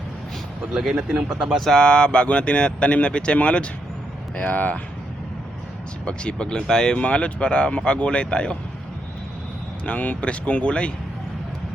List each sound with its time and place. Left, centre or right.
0.7 s speech: centre
0.9 s speech: centre
1.7 s speech: centre
6.1 s speech: centre
9.8 s speech: left